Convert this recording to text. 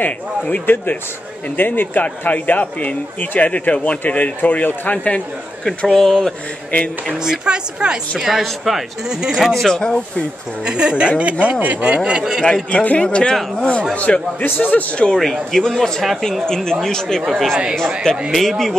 And we did this. And then it got tied up in each editor wanted editorial content control, and we... Surprise, surprise. Surprise, surprise. You can't tell people if they don't know, right? Right, you can't tell. So this is a story, given what's happening in the newspaper business, that maybe